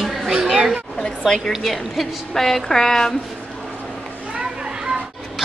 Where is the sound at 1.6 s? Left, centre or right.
Centre.